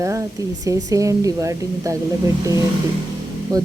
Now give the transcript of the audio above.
తీసేసేయండి, వాటిని తగలబెట్టేయండి.